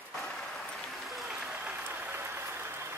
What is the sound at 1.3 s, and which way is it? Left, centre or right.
Applause, centre.